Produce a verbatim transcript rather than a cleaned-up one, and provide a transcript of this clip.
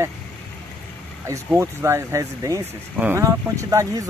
Esgotos das residências, Ah. mas é uma quantidade irrisória.